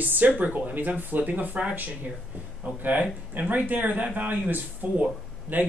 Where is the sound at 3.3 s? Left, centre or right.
Right.